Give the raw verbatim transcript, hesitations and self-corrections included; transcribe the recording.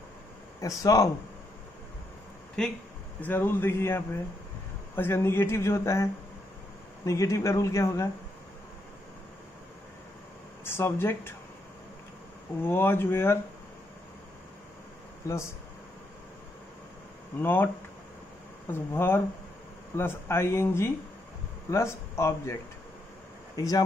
a song, ठीक। इसका rule देखिए यहाँ पे, और इसका निगेटिव जो होता है, निगेटिव का रूल क्या होगा, subject was were plus not plus verb plus I N G plus object. Example.